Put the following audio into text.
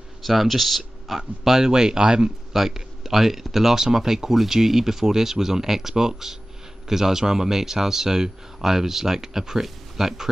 So I'm just, by the way, I haven't, like, the last time I played Call of Duty before this was on Xbox, because I was around my mate's house, so I was like a pretty